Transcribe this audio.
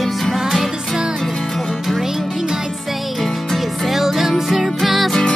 By the sun, over drinking, I'd say he is seldom surpassed.